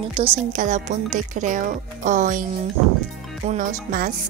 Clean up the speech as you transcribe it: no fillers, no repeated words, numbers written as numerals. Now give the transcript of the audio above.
Minutos en cada apunte, creo, o en unos más.